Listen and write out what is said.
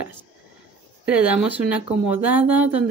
Le damos una acomodada donde